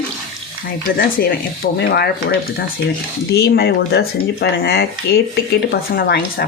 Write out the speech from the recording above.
நான் இப்படி தான் செய்வேன் எப்போவுமே. வாழைப்பூ இப்படி தான் செய்வேன். இதே மாதிரி ஒரு தடவை செஞ்சு பாருங்கள். கேட்டு கேட்டு பசங்க வாங்கி சாப்பிடுவாங்க.